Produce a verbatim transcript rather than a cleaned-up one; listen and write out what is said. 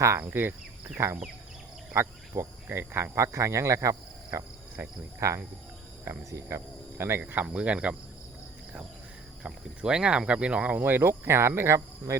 ข่างคือคือข่าง พักพวกไอ้ข่างพักข่างหยังแหละครับครับใส่ข้างครับสีครับข้างในก็คำมือกันครับ ครับคำขึ้นสวยงามครับพี่น้องเอาหน่วยดกขนาดเลยครับหน่วย